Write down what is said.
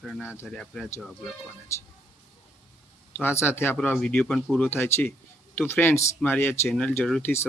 આધારે આપણે આ જવાબ લખવાના છે. તો આ સાથે આપણો આ વિડીયો પણ પૂરો થાય છે. તો ફ્રેન્ડ્સ, મારી આ ચેનલ જરૂરથી.